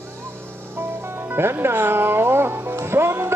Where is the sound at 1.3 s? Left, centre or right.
Right.